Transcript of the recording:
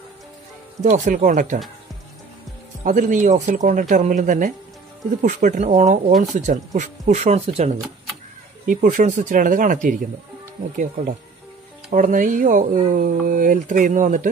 ഇത് ഓക്സിലറി കോണ്ടാക്റ്റാണ്. അതിൽ നിന്ന് ഈ ഓക്സിലറി കോണ്ടാക്ട് ടെർമിനലും തന്നെ ഇത് push button on സ്വിച്ചാണ്, push on സ്വിച്ചാണിത്. ഈ പുഷ് ഓൺ സ്വിച്ചിലാണ് ഇത് കണക്ട് ചെയ്തിരിക്കുന്നത്. ഓക്കെ, കണ്ടോ, അവിടെ നിന്ന് ഈ L3 എന്ന് വന്നിട്ട്.